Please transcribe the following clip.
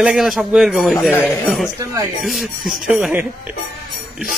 গেলে গেলে সবগুলো এরকম হয়ে যায়। সিস্টেম লাগে। সিস্টেম লাগে।